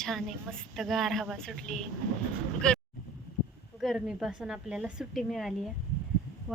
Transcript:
छान आहे, मस्त गार हवा सुटली. गरमीपासून आपल्याला सुट्टी मिळाली आहे.